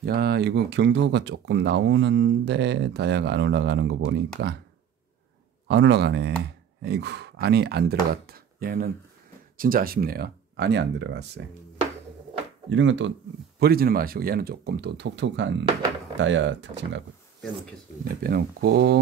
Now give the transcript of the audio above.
야, 이거 경도가 조금 나오는데 다이아가 안 올라가는 거 보니까 안 올라가네. 아이고, 안이 안 들어갔다. 얘는 진짜 아쉽네요. 안이 안 들어갔어요. 이런 건 또 버리지는 마시고 얘는 조금 또 톡톡한 다이아 특징 갖고 빼놓겠습니다. 네, 빼놓고.